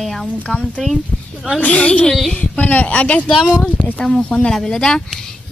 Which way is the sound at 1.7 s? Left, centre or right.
Left.